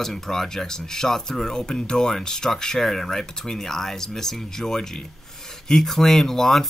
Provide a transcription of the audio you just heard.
Projects and shot through an open door and struck Sheridan right between the eyes, missing Georgie. He claimed law